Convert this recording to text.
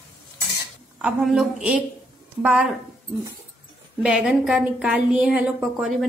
अब हम लोग एक बार बैगन का निकाल लिए हैं लोग पकौड़ी।